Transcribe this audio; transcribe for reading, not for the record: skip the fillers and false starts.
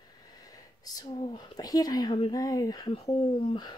So, but here I am now, I'm home.